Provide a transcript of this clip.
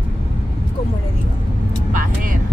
¿Cómo le digo? Pajera.